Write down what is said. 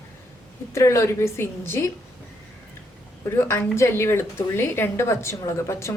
ഇത്രയുള്ള ഒരു പീസ് ഇഞ്ചി, ഒരു 5 അല്ലി വെളുത്തുള്ളി, 2 പച്ചമുളക്.